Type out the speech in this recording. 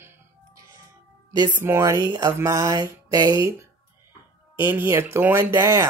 This morning of my babe in here throwing down.